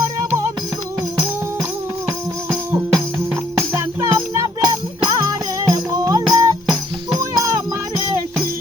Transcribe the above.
রে বন্ধু, জানতাম না প্রেম কারে বলে, তুই আমারে।